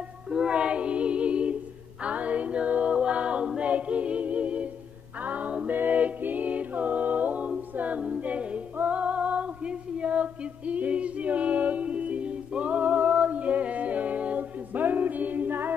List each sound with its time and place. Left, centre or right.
0.3 s music: centre
7.7 s a capella: right
8.7 s female singing: right
10.7 s a capella: right